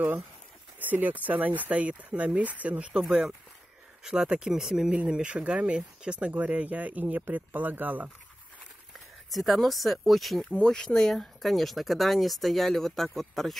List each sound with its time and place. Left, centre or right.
0.7 s speech: right
2.9 s speech: centre; by 8.1 s right
9.3 s speech: centre
10.6 s speech: centre